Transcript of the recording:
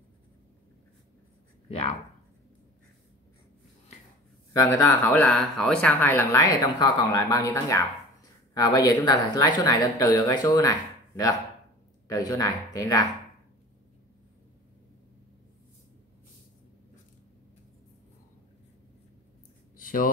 Gạo. Rồi người ta hỏi là hỏi sau hai lần lấy ở trong kho còn lại bao nhiêu tấn gạo. Rồi bây giờ chúng ta sẽ lấy số này lên trừ được cái số này, được không? Trừ số này thì ra số.